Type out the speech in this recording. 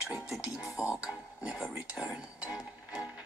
The deep fog never returned.